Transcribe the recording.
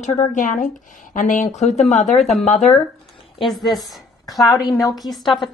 Organic, and they include the mother. The mother is this cloudy, milky stuff at